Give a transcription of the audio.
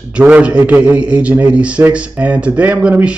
George, aka Agent 86, and today I'm going to be